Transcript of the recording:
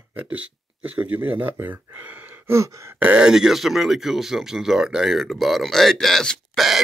That's going to give me a nightmare. And you get some really cool Simpsons art down here at the bottom. Ain't that special?